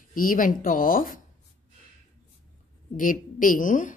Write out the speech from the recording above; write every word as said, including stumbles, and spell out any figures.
Event of getting.